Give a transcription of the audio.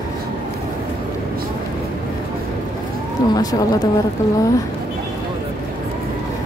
Tuh, Masya Allah, tabarakallah.